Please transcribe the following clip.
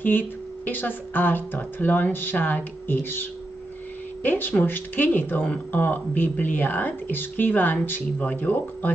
Hit és az ártatlanság is. És most kinyitom a Bibliát, és kíváncsi vagyok.